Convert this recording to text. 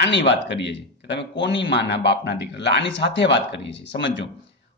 આની વાત કરીએ છીએ કે તમે કોની માના બાપના દીકરા, એટલે આની સાથે વાત કરીએ છીએ, સમજો.